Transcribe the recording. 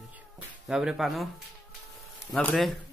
Dobry panu. Dobry.